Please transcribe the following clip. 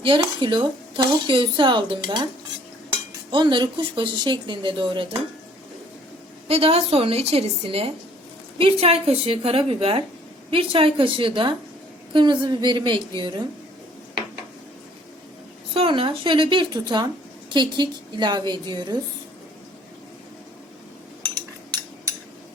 Yarım kilo tavuk göğsü aldım ben. Onları kuşbaşı şeklinde doğradım. Ve daha sonra içerisine 1 çay kaşığı karabiber, 1 çay kaşığı da kırmızı biberimi ekliyorum. Sonra şöyle bir tutam kekik ilave ediyoruz.